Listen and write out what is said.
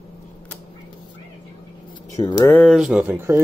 Two rares, nothing crazy.